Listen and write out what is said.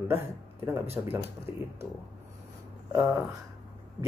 Rendah, kita nggak bisa bilang seperti itu.